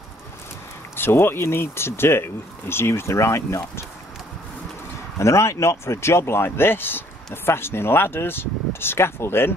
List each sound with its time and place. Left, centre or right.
0.9 s speech: left
5.2 s speech: left